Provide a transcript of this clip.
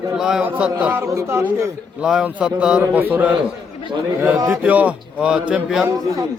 Lion Sattar, lion Sattar বছরের দ্বিতীয় champion.